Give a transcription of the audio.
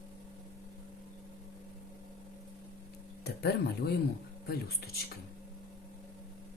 Тепер малюємо пелюсточки.